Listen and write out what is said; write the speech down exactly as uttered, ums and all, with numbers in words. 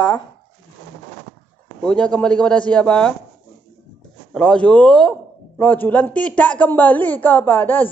Punya kembali kepada siapa? Rajul, rajulan, tidak kembali kepada.